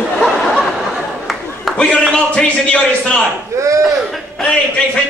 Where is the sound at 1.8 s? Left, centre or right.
Centre.